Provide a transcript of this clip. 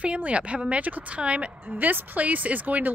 Family up, have a magical time. This place is going to